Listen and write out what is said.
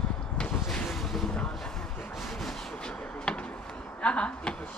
She's a very little dog. I put in sugar every 100 feet. Uh-huh. Because